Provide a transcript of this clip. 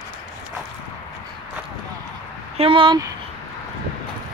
Here, Mom.